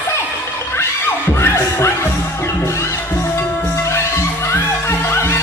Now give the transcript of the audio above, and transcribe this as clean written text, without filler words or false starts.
สิ